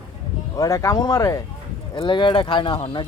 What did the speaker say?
ও এটা কামড় মারে, এর লেগে এটা খায় না হন।